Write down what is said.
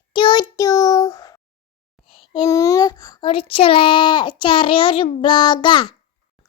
To. ഇന്ന് ഒരു ചെറിയൊരു ബ്ലോഗാ.